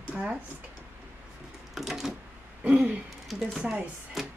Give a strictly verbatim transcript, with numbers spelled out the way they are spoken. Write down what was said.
Ask the size.